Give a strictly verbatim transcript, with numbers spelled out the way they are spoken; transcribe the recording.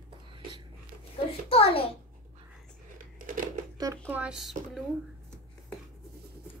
Turquoise. Turquoise blue.